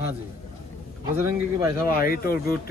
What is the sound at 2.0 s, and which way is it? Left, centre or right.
Speech, left.